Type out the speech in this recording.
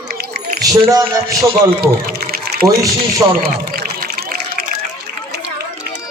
সেরা 100 গল্প, ঐশী শর্মা।